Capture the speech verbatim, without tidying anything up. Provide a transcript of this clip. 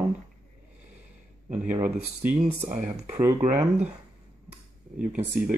And here are the scenes I have programmed. You can see the